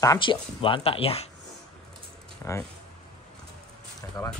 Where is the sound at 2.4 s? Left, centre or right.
Centre.